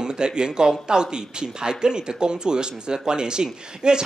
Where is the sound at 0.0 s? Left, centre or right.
Right.